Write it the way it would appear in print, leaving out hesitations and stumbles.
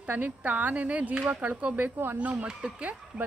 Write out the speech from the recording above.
ತನಗೆ ತಾನೇ ಜೀವ ಕಳ್ಕೋಬೇಕು ಅನ್ನೋ ಮಟ್ಟಕ್ಕೆ.